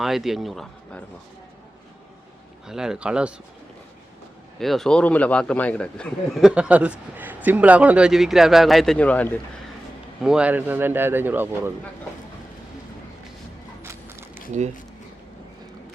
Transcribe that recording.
1500 பாருங்க. நல்லா இருக்கு கலர்ஸ். ஏதோ ஷோரூமில் பார்க்குற மாதிரி கிடக்கு. அது சிம்பிளாக கொண்டு வந்து வச்சு விற்கிறார். 1500வாண்டு 3000 2500 ரூபா போகிறது. இது.